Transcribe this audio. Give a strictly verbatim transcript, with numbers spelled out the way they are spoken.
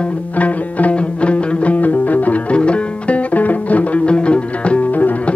(no speech)